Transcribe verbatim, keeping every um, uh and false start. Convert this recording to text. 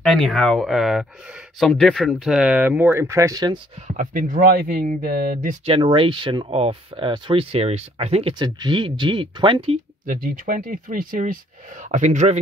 Anyhow, uh, some different, uh, more impressions. I've been driving the this generation of uh, three Series. I think it's a G G twenty, the G twenty three Series. I've been driving.